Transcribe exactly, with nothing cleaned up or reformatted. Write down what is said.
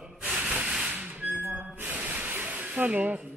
Hallo.